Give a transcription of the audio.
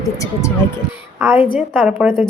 ইচ্ছে করছে ভাইকে। আর এই যে তারপরে তো।